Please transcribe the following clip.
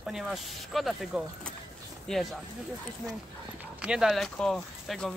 Ponieważ szkoda tego jeża. Już jesteśmy niedaleko tego.